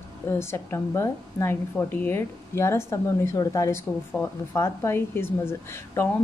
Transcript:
September 1948, 11 सितंबर 1948 को वफ़ात पाई। His Tom.